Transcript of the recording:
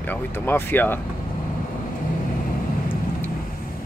Ia uite, mafia.